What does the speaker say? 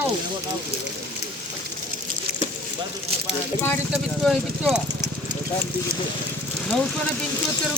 5 975.